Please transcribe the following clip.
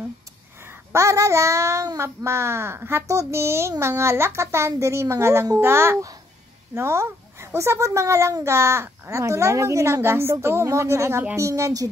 Para lang mahatod ning mga lakatan diri, mga langga, no? Usa pod, mga langga, natural man gyud ang gasto mo gining ampingan.